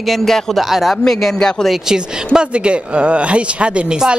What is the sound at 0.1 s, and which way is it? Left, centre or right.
Speech, centre.